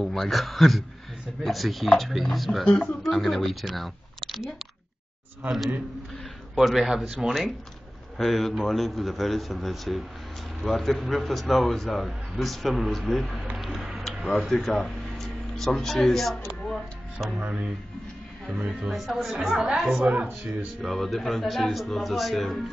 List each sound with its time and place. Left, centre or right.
0.0 s a man's voice: centre
2.6 s a man's voice: centre
3.0 s speech: centre
6.5 s a man's voice: centre
13.6 s tick-tock: centre
14.5 s speech: centre
17.4 s speech: right
18.9 s a man's voice: centre
20.0 s speech: right
20.8 s a man's voice: centre